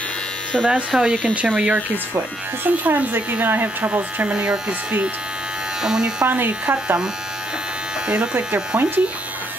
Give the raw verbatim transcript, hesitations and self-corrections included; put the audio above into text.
So that's how you can trim a Yorkie's foot. Sometimes, like even I have troubles trimming a Yorkie's feet, and when you finally cut them, they look like they're pointy.